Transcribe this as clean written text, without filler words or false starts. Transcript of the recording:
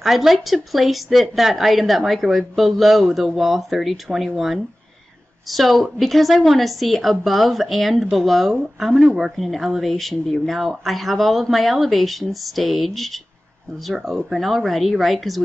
I'd like to place that item, that microwave, below the wall 3021. So because I want to see above and below, I'm going to work in an elevation view. Now, I have all of my elevations staged. Those are open already, right? Because